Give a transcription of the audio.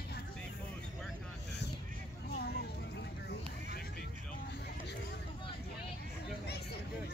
Stay close, square contact. Second base, you.